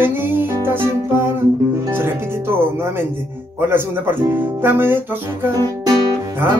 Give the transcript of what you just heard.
Penita sin par. Se repite todo nuevamente. Ahora la segunda parte. Dame de tu azúcar, dame.